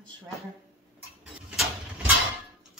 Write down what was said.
Shredder.